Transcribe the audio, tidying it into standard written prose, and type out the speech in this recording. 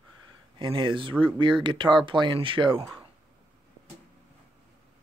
In his root beer guitar playing show.